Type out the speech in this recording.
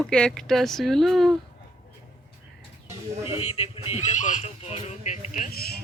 ক্যাকটাসগুলো, এই দেখুন, এইটা কত বড় ক্যাকটাস।